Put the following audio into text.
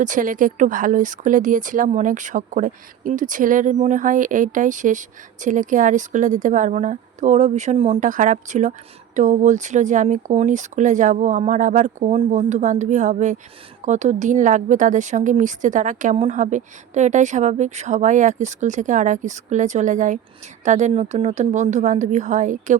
ছেলেকে একটু ভালো স্কুলে দিয়েছিলাম অনেক শখ করে, কিন্তু ছেলের মনে হয় এইটাই শেষ, ছেলেকে আর স্কুলে দিতে পারবো না। তো ওরও ভীষণ মনটা খারাপ ছিল। তো ও বলছিল যে আমি কোন স্কুলে যাব, আমার আবার কোন বন্ধু বান্ধবী হবে, কত দিন লাগবে তাদের সঙ্গে মিশতে, তারা কেমন হবে। তো এটাই স্বাভাবিক, সবাই এক স্কুল থেকে আর এক স্কুলে চলে যায়, তাদের নতুন নতুন বন্ধু বান্ধবী হয়, কেউ।